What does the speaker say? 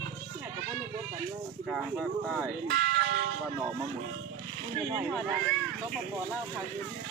แม่ก็บ่นึกว่าฝันว่า กลางภาคใต้ บ้านนอกมาหมด นี่หน่อยว่าสปปลาวค่ะอยู่